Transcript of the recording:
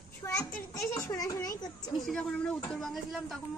সোনার তরীতে এসে সোনা সোনাই করছে। মিষ্টি যখন আমরা উত্তরবঙ্গে ছিলাম তখন।